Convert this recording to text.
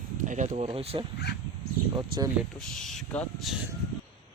এটা এত বড় হয়েছে, হচ্ছে লেটুস গাছ।